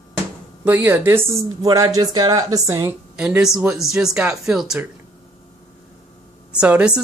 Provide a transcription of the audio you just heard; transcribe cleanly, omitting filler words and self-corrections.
But yeah, this is what I just got out the sink, and this is what's just got filtered. So this is